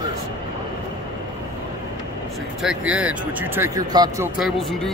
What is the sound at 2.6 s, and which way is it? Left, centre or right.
Speech, centre.